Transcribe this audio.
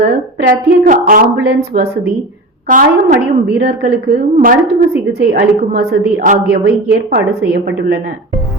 பிரத்யேக ஆம்புலன்ஸ் வசதி, காயமடையும் வீரர்களுக்கு மருத்துவ சிகிச்சை அளிக்கும் வசதி ஆகியவை ஏற்பாடு செய்யப்பட்டுள்ளன.